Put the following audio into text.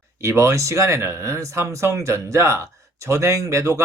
이번 시간에는 삼성전자 전액 매도가